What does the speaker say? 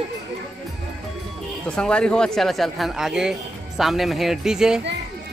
तो संगवारी हो, चला चलथन आगे, सामने में है डीजे।